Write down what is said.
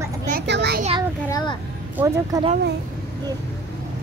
बैठा हुआ है या खड़ा हुआ? वो जो खड़ा हुआ है। ये।